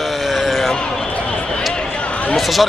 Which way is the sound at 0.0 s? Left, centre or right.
Centre.